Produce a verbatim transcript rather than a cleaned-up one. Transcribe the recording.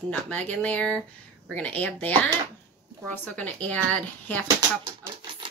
Nutmeg in there. We're gonna add that. We're also gonna add half a cup, oops,